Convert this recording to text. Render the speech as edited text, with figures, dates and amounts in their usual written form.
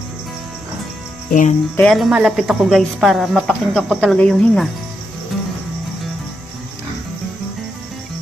Yan. Kaya lumalapit ako guys para mapakinggan ko talaga yung hinga.